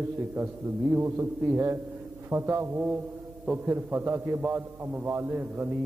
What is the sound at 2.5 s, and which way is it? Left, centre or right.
A man's voice, right.